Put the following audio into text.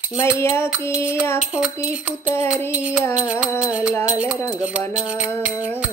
मैया की आँखों की पुतरिया लाल रंग बना।